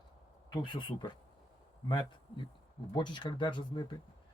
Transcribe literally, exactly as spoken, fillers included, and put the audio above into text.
То все супер. Мед і в бочечках держить з липи.